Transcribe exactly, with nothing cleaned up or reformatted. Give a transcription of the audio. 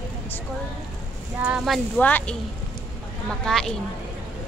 School. Da Mandwa eh. Kumakain.